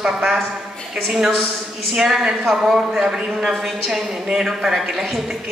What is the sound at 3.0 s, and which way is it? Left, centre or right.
Speech, centre.